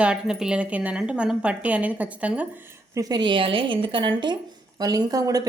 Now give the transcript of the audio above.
దాటిన పిల్లలకి ఏంటంటే మనం పట్టి అనేది ఖచ్చితంగా ప్రిఫర్ చేయాలి. ఎందుకనంటే వాళ్ళు ఇంకా కూడా.